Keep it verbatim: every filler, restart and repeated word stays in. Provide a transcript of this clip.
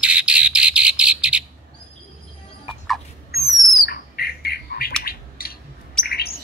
(no speech)